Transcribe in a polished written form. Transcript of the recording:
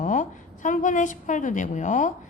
3분의 18도 되고요.